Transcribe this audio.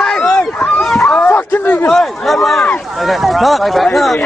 Fucking nigga! No way! No, no.